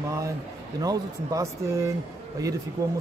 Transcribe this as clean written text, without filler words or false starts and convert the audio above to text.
Malen, genauso zum Basteln, weil jede Figur muss.